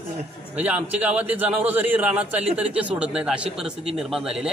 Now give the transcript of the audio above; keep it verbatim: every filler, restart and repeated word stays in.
म्हणजे आमच्या गावातली जनावरं जरी रानात चालली तरी ते सोडत नाहीत, अशी परिस्थिती निर्माण झालेली आहे.